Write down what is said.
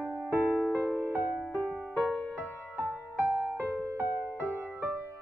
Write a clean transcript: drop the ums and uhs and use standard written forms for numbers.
(no speech)